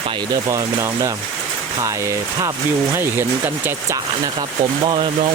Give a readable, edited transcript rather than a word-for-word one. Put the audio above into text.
ไปเด้อพ่อแม่พี่น้องเด้อ ถ่ายภาพวิวให้เห็นกันจะๆนะครับผมพ่อแม่พี่น้อง